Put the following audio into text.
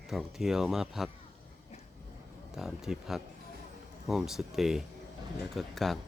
ท่องเที่ยวมาพัก ตามที่พัก โฮมสเตย์แล้วก็กาง